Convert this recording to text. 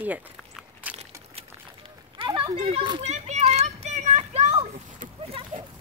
It. I hope they don't live here. I hope they're not ghosts.